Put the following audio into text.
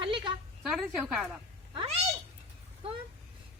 खाल्ली का? चढ रे शेव खायला. हा? कोण?